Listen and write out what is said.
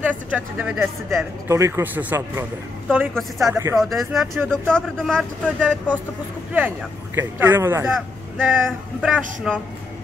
54,99. Toliko se sad prodaje. Toliko se sada prodaje. Znači, od oktobra do marta to je 9% poskupljenja. Ok, idemo dalje. Da, brašno.